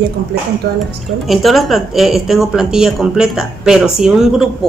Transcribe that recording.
Completa en todas las escuelas? En todas las tengo plantilla completa, pero si un grupo